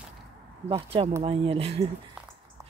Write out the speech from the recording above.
Bahçem olan yerler.